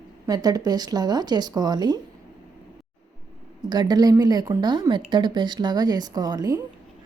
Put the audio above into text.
మెత్తటి పేస్ట్ లాగా చేసుకోవాలి. గడ్డలేమీ లేకుండా మెత్తటి పేస్ట్ లాగా చేసుకోవాలి.